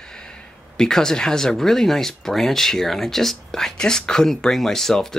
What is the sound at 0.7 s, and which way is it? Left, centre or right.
Speech, centre.